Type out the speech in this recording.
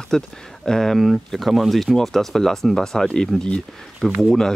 Da kann man sich nur auf das verlassen, was halt eben die Bewohner